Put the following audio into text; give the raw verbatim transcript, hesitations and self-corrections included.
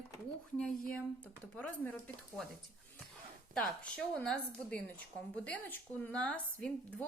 Кухня є, тобто по розміру підходить. Так, що у нас з будиночком? Будиночку у нас він.